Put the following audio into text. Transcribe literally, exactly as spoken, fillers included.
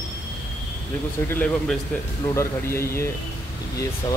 देखो city level में बेचते लोडर खड़ी है ये ये सवा।